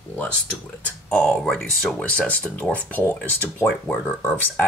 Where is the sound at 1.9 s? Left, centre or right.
Centre.